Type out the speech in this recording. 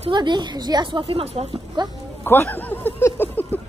Tout va bien, j'ai assoiffé ma soif. Quoi? Quoi?